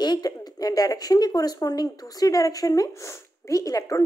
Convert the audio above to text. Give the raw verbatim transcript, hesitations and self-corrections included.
एक डायरेक्शन के कोरस्पॉन्डिंग दूसरी डायरेक्शन में भी इलेक्ट्रॉन।